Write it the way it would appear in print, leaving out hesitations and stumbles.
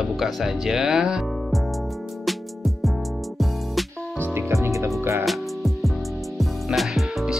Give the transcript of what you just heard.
Buka saja stikernya, kita buka. Nah, di